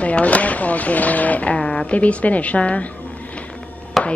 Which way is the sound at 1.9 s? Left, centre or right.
Left.